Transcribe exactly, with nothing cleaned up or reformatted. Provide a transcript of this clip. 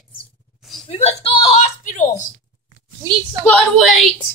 We must go to the hospital. We need But something. wait!